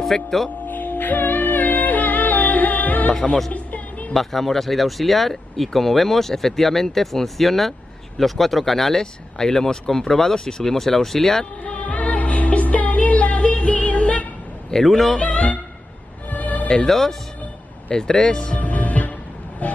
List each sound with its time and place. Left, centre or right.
0.1 s speech: centre
0.7 s music: left
3.5 s music: left
4.1 s speech: centre
11.6 s music: left
14.7 s a man's voice: left
15.1 s speech: left
16.3 s music: left
16.8 s speech: centre
17.9 s speech: left
18.6 s music: left
19.6 s vehicle: left